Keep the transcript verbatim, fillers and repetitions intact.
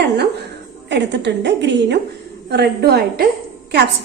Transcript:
എണ്ണം എടുത്തിട്ടുണ്ട്, ഗ്രീനും റെഡും ആയിട്ട് ക്യാപ്സിക്കം.